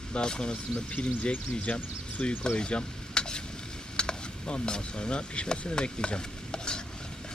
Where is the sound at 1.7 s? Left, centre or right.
Left.